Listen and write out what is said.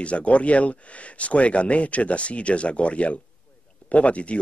Zagorjel, s kojega neće da siđe Zagorjel. Povadi dio.